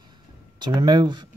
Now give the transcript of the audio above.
To remove